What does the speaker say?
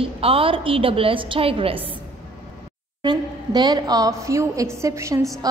R-E-S-S, tigress. There are few exceptions.